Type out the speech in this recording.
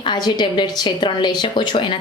આ જે ટેબ્લેટ છે ત્રણ લઈ શકો છો. એના.